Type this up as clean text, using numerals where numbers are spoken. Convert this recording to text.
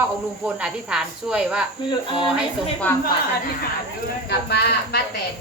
ของลุงพลอธิษฐานช่วยว่า ขอให้สมความปรารถนา กับป้าแตน